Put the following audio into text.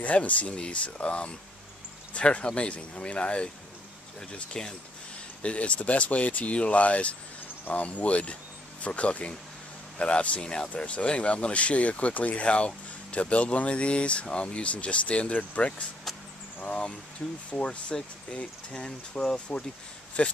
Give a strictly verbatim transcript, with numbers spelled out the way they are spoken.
You haven't seen these, um, they're amazing. I mean, I, I just can't. It, it's the best way to utilize um, wood for cooking that I've seen out there. So anyway, I'm gonna show you quickly how to build one of these um, using just standard bricks. Um, two, four, six, eight, ten, twelve, fourteen, fifteen.